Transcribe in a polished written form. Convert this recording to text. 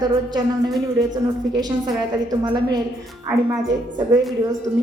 दररोजच्या नवनवीन व्हिडिओचं नोटिफिकेशन सगळ्यात आधी तुम्हाला मिळेल आणि माझे सगळे व्हिडिओज तुम्ही.